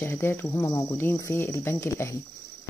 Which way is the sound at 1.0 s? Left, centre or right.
Left.